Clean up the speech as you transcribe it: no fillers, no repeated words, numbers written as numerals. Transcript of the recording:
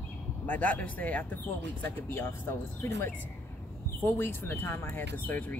My doctor said after 4 weeks I could be off. So it's pretty much 4 weeks from the time I had the surgery.